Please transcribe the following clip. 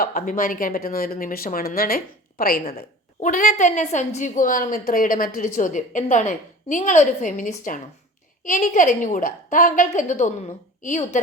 അഭിമാനിക്കാൻ പറ്റുന്ന ഒരു നിമിഷമാണെന്നാണ് പറയുന്നത്. ഉടനെ തന്നെ സഞ്ജീവ് കുമാർ മിത്രയുടെ മറ്റൊരു ചോദ്യം എന്താണ്? നിങ്ങളൊരു ഫെമിനിസ്റ്റാണോ? എനിക്കറിഞ്ഞുകൂടാ, താങ്കൾക്ക് എന്ത് തോന്നുന്നു? ഈ ഉത്തരം.